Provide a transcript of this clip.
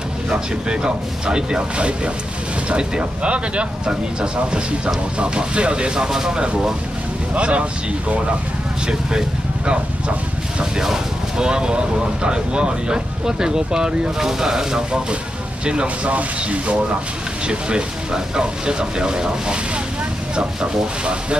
6、7、8、9，11条，11条，11条。好，继续。 12、13、14、15、300，最后一个300上面无啊？3、4、5、6、7、8、9、10，10条，无啊无啊无啊，等下有啊，予你哦。我订500你啊。有等下三百过，1、2、3、4、5、6、7、8，来9，这10条尔吼，10、15，来。